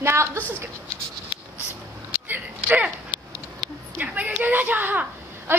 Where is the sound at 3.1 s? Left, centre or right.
Left.